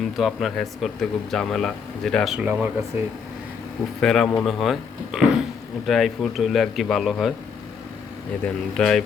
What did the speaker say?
তো আপনার হ্যাচ করতে খুব ঝামেলা, যেটা আসলে আমার কাছে খুব ফেরা মনে হয়। ড্রাই ফ্রুট হইলে আর কি ভালো হয়। এই দেন ড্রাই।